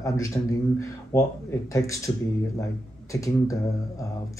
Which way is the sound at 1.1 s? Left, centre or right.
Centre.